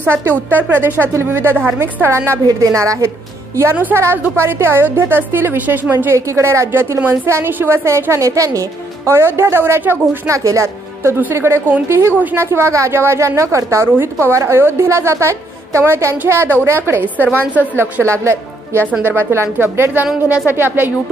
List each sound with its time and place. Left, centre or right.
0.5 s a woman's voice: right
2.4 s a woman's voice: right
3.9 s a woman's voice: right
6.1 s a woman's voice: right
6.7 s a woman's voice: right
9.1 s a woman's voice: right
10.2 s speech: right
11.3 s a woman's voice: right
17.2 s a woman's voice: left
18.0 s a woman's voice: right